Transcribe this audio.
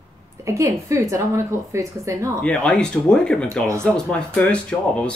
Again, foods. I don't want to call it foods because they're not. Yeah, I used to work at McDonald's. That was my first job. I was